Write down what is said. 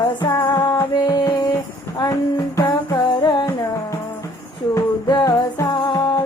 असावे, अंतकरण शुद्ध असावे.